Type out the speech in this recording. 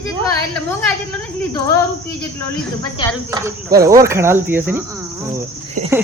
જેટલો એટલે મોંઘા જેટલો નથી લીધો, 100 રૂપિયા જેટલો લીધો, 50 રૂપિયા જેટલો. બરાબર, ઓળખાણ હાલતી હશે ને. હોવે.